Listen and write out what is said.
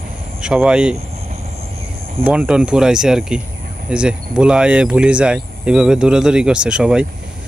সবাই বন্টন পুরাইছে আর কি। এই যে ভুলায় ভুলে যায়, এভাবে দৌড়াদৌড়ি করছে সবাই।